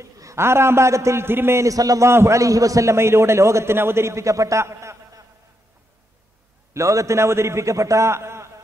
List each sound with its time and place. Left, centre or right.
0.0 s a man's voice: right
1.6 s a man's voice: right
2.0 s a man's voice: right
6.7 s a man's voice: right